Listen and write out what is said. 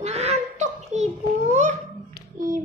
Ngantuk, Ibu.